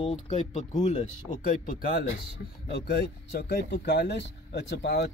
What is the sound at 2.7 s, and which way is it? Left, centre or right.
Speech, left.